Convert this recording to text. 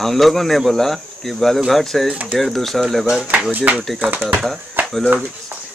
हम लोगों ने बोला कि बालूघाट से 150-200 लेबर रोजी रोटी करता था, वो लोग।